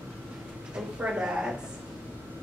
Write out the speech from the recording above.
And for that,